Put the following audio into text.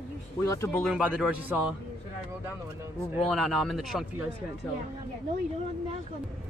We left a balloon by the doors you saw. Should I roll down the window? We're rolling out now. I'm in the trunk if you guys can't tell. Yeah. No, you don't have the mask on.